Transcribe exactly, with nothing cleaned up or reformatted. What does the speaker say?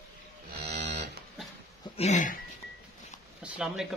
अस्सलाम।